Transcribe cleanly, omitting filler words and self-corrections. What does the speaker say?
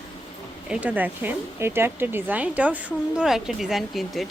এটা দেখেন, এটা একটা ডিজাইন, এটাও সুন্দর একটা ডিজাইন কিন্তু।